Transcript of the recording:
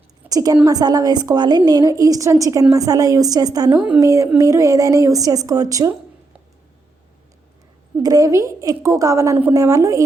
Chicken masala వేసుకోవాలి. నేను eastern chicken masala use చేస్తాను. మీరు ఏదైనా యూస్ చేసుకోవచ్చు. గ్రేవీ ఎక్కువ కావాలనుకునే వాళ్ళు.